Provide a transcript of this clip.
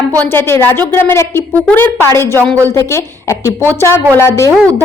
পঞ্চায়েতের রাজগ্রামের একটি পুকুরের পাড়ে জঙ্গল থেকে একটি পচা গোলা দেহ উদ্ধার।